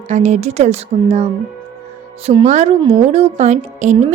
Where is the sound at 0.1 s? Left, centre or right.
Right.